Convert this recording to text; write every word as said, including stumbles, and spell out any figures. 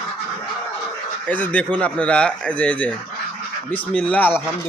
এই যে দেখুন আপনারা, এই যে এই যে বিসমিল্লাহ, আলহামদুলিল্লাহ।